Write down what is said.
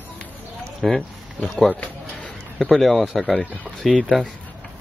Los cuatro. Después le vamos a sacar estas cositas.